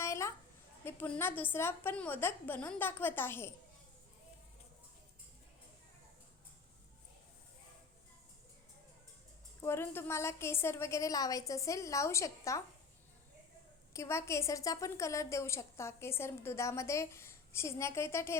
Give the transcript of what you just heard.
मी पुन्हा दुसरा पण मोदक बनवून दाखवत आहे. वरून तुम्हाला केसर वगैरे लावायचं असेल लावू शकता किंवा केसरचा पण कलर देऊ शकता. केसर दुधामध्ये शिजण्याकरिता ठेवा.